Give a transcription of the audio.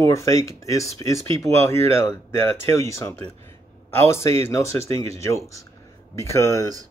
Are fake. It's people out here that tell you something. I would say there's no such thing as jokes, because